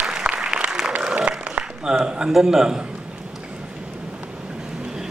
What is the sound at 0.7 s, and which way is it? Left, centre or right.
Applause, centre.